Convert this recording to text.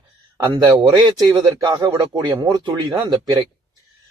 அந்த உரைய செய்வதற்காக விடக்கூடிய மோர் துளி தான் அந்த பிறை.